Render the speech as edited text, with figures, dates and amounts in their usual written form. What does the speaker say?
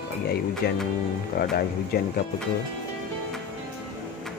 Bagi air hujan, kalau ada air hujan ke apa ke.